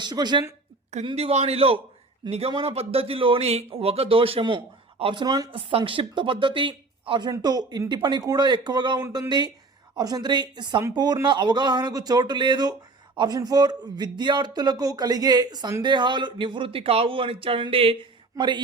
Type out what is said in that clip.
Next question, క్రింది వానిలో నిగమన పద్ధతిలోని ఒక దోషము. ఆప్షన్ 1 సంక్షిప్త పద్ధతి, ఆప్షన్ 2 ఇంటి పని కూడా ఎక్కువగా ఉంటుంది, ఆప్షన్ 3 సంపూర్ణ అవగాహనకు చోటు లేదు, ఆప్షన్ 4 విద్యార్థులకు కలిగే సందేహాలు నివృత్తి కావు అని ఇచ్చాడండి. మరి.